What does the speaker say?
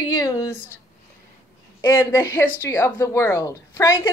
Used in the history of the world.